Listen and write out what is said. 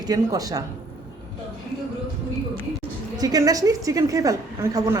Chicken কষা। Chicken নেসনি? Chicken খেয়ে fail, আমি খাবো না।